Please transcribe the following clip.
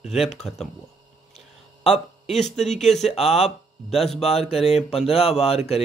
Rape ख़त्म हुआ। अब इस तरीके से आप 10 बार करें, 15 बार करें।